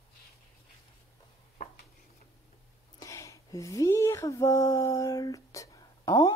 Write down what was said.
Virevolte. En